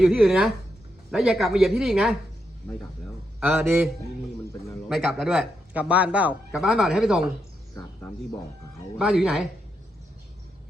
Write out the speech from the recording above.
อยู่ที่อื่นเลยนะ แล้วอย่ากลับมาเหยียบที่นี่อีกนะ ไม่กลับแล้ว เออดี ที่นี่มันเป็นนรก ไม่กลับแล้วด้วย กลับบ้านเปล่า กลับบ้านเปล่าเดี๋ยวให้ไปส่ง กลับตามที่บอกกับเขา บ้านอยู่ที่ไหน